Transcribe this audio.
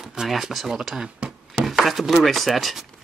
I ask myself all the time. So that's the Blu-ray set.